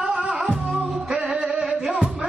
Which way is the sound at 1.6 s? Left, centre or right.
Centre.